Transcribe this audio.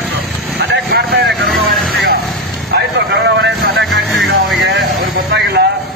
Attack ಮಾಡ್ತಾ ಇದೆ corona virus ಈಗ. ಆಯ್ತು, corona virus attack ಆಯ್ತು ಈಗ ಅವರಿಗೆ, ಅವ್ರಿಗೆ ಗೊತ್ತಾಗಿಲ್ಲ.